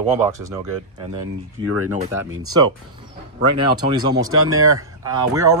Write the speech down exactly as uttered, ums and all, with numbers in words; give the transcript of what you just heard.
The one box is no good, and then you already know what that means. So right now, Tony's almost done there. Uh, we're already